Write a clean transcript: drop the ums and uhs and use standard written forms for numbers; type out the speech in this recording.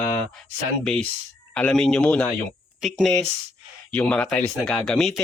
Sand base, alamin nyo muna yung thickness, yung mga tiles na gagamitin.